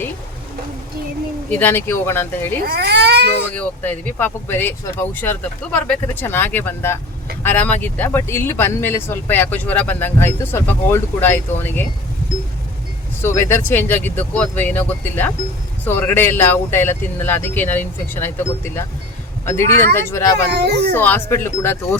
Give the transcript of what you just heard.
ನಿಧಾನಕ್ಕೆ ಹೋಗೋಣ ಅಂತ ಹೇಳಿ ಸ್ಲೋವಾಗಿ ಹೋಗ್ತಾ ಇದೀವಿ. ಪಾಪಕ್ಕೆ ಬೇರೆ ಸ್ವಲ್ಪ ಹುಷಾರು ತಪ್ಪಿತು. ಬರ್ಬೇಕಾದ್ರೆ ಚೆನ್ನಾಗೇ ಬಂದ, ಆರಾಮಾಗಿದ್ದ. ಬಟ್ ಇಲ್ಲಿ ಬಂದ್ಮೇಲೆ ಸ್ವಲ್ಪ ಯಾಕೋ ಜ್ವರ ಬಂದಂಗೆ ಆಯ್ತು. ಸ್ವಲ್ಪ ಕೋಲ್ಡ್ ಕೂಡ ಆಯ್ತು ಅವನಿಗೆ. So weather change ಆಗಿದ್ದಕ್ಕೂ ಅಥವಾ ಏನೋ ಗೊತ್ತಿಲ್ಲ. ಸೊ ಹೊರಗಡೆ ಎಲ್ಲ ಊಟ ಎಲ್ಲ ತಿನ್ನಲ್ಲ, ಅದಕ್ಕೆ ಏನಾದ್ರು ಇನ್ಫೆಕ್ಷನ್ ಆಯ್ತೋ ಗೊತ್ತಿಲ್ಲ. ದಿಢೀರಂತ ಜ್ವರ ಬಂತು. ಸೊ ಹಾಸ್ಪಿಟ್ಲ್ ಕೂಡ.